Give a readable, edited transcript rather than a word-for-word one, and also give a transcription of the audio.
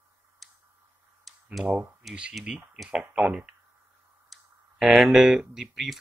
Now you see the effect on it. And the